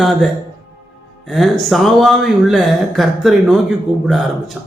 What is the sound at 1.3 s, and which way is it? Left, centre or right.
Speech, centre.